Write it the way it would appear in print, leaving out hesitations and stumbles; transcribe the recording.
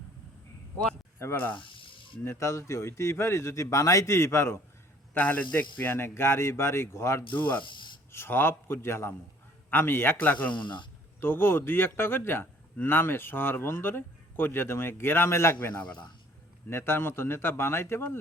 এবারা নেতা যদি হইতেই পারি, যদি বানাইতেই পারো, তাহলে দেখবি এনে গাড়ি বাড়ি ঘর দুয়ার সব করিয়া হালামু। আমি একলা করবো না, তোগো দুই একটা করিয়া নামে শহর বন্দরে করিয়া দেবো, গ্রামে লাগবে না। বেড়া নেতার মতো নেতা বানাইতে পারলে।